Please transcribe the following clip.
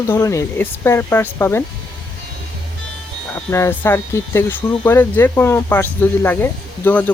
ধরনের spare parts পাবেন। আপনার সার্কিট থেকে শুরু করে যে কোনো পার্টস যদি লাগে যোগাযোগ।